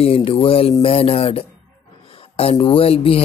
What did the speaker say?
Well mannered and well behaved.